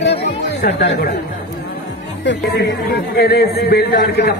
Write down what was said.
Sardargarh NS builder के।